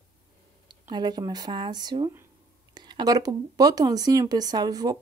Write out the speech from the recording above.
Olha como é fácil. Agora, pro botãozinho, pessoal, eu vou